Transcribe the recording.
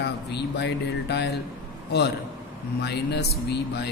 V by delta L और minus V by.